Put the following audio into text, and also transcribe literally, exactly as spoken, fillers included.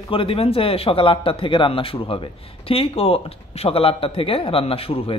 করে দিবেন যে সকাল আটটা থেকে রান্না শুরু হবে, ঠিক ও সকাল আটটা থেকে রান্না শুরু হয়ে।